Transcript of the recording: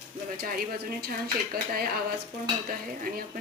बघा, चारी बाजूने छान शेकत आहे, आवाज पण होत आहे आणि आपण.